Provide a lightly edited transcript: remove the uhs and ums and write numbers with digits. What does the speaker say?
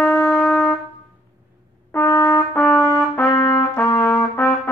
(no speech)